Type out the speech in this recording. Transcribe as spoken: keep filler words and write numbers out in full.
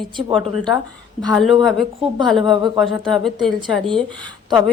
নিচ্ছি। পটলটা ভালোভাবে, খুব ভালোভাবে কষাতে হবে তেল ছাড়িয়ে, তবে।